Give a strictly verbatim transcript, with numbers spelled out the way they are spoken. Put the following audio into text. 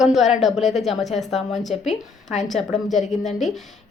ద్వారా డబ్బులు అయితే జమ చేస్తాము అని చెప్పి ఆయన చెప్పడం జరిగిందండి.